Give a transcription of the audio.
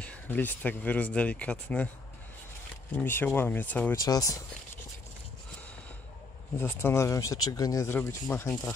Listek wyrósł delikatny i mi się łamie cały czas. Zastanawiam się, czy go nie zrobić machenta.